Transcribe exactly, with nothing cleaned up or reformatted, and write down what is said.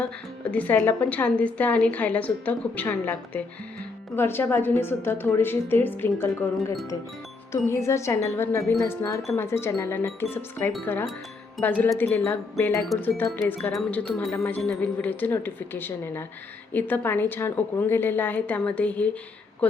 दिसायला पण छान दिसते आणि खायलासुद्धा खूप छान लागते. वरच्या बाजूने सुद्धा थोडीशी तीळ स्प्रिंकल करून घेते. तुम्ही जर चॅनलवर नवीन असणार तर माझ्या चॅनलला नक्की सबस्क्राईब करा. बाजूला दिलेला बेल आयकॉनसुद्धा प्रेस करा, म्हणजे तुम्हाला माझ्या नवीन व्हिडिओचे नोटिफिकेशन येणार. इथं पाणी छान उकळून गेलेलं आहे. त्यामध्ये ही.